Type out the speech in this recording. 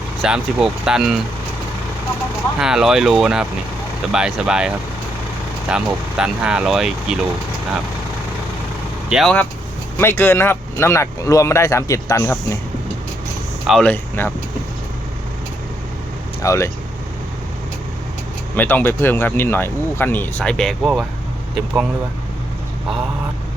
36 ตัน 500 โลนะครับนี่สบายสบายครับ 36 ตัน 500 กิโลนะครับ เดี๋ยวครับ ไม่เกินนะครับ น้ำหนักรวมมาได้ 37 ตันครับนี่ เอาเลยนะครับ เอาเลย ไม่ต้องไปเพิ่มครับนิดหน่อย อู้คันนี้สายแบกว่าวะเต็มกล้องเลยวะอ๋อ